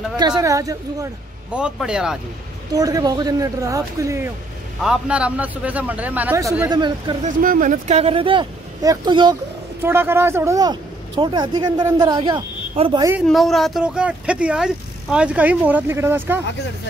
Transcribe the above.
कैसा रहा आज जुगाड़? बहुत बढ़िया रहा जी। तोड़ के भागो जनरेटर रहा आपके लिए। आप ना रामनाथ सुबह से मंड रहे, मेहनत कर सुबह से मेहनत कर रहे थे। इसमें मेहनत क्या कर रहे थे, एक तो जो चौड़ा करा थोड़ा सा छोटे हाथी के अंदर अंदर आ गया। और भाई नवरात्रों का अट्ठे थी आज, आज का ही मुहूर्त निकला था इसका।